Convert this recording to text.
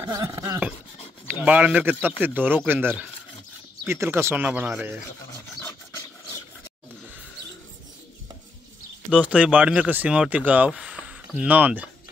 बाड़मेर के तपते धोरों के अंदर पीतल का सोना बना रहे हैं। दोस्तों ये बाड़मेर का सीमावर्ती गांव नांद।